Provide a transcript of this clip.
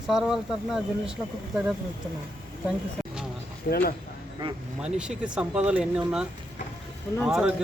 Sir వాళ్ళ తరఫున జర్నలిస్టులకు కృతజ్ఞతలు తెలుపుతున్నాను. Thank you sir. మనిషికి సంపదలు ఎన్ని ఉన్నా ఉన్నాను సార్. ఆరోగ్యం.